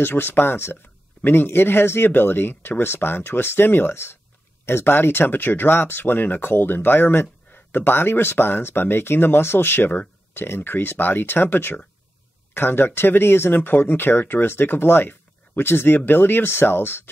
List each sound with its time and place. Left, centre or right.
0.0 s speech: left